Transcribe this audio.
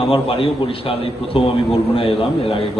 আমার বাড়িও বরিশাল, এই প্রথম আমি বরগুনা এলাম, এর আগে।